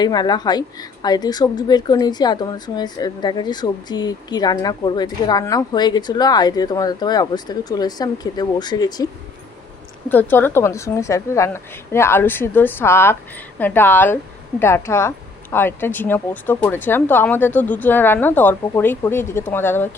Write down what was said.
মেলা হয়। আর এদিকে সবজি বের করে নিয়েছি, আর তোমাদের সঙ্গে দেখাচ্ছি সবজি কি রান্না করবো। এদিকে রান্নাও হয়ে গেছিলো, আর এদিকে তোমাদের দাদাভাই অফিস থেকে চলে এসেছে, আমি খেতে বসে গেছি। তো চলো তোমাদের সঙ্গে শেয়ার করি রান্না। এখানে আলু সিদ্ধ, শাক, ডাল, ডাঁটা আর একটা ঝিঙা পোস্ত করেছিলাম। তো আমাদের তো দুজনের রান্না, তো অল্প করেই করি। এদিকে তোমার দাদাভাই।